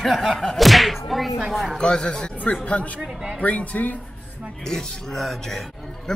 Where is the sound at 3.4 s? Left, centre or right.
Left.